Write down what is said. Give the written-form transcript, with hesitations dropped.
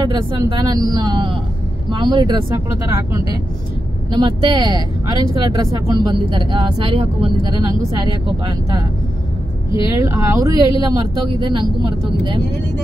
Dress ಅಂತ ನಾನು ಮಾಮೂಲಿ ಡ್ರೆಸ್ ಹಾಕೊಳ್ಳೋ ಥರ ಹಾಕೊಂಡೆ. ನಮ್ಮ ಅತ್ತೆ orange colour dress ಹಾಕೊಂಡು ಬಂದಿದ್ದಾರೆ, ಸ್ಯಾರಿ ಹಾಕೊಂಡ್ ಬಂದಿದ್ದಾರೆ. ನಂಗೂ ಸ್ಯಾರಿ ಹಾಕೋಬಾ ಅಂತ ಅವರು ಹೇಳಿಲ್ಲ, ಮರ್ತೋಗಿದೆ, ನಂಗೂ ಮರ್ತೋಗಿದೆ.